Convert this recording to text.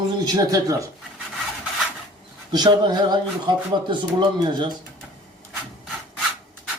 İçine tekrar. Dışarıdan herhangi bir katkı maddesi kullanmayacağız.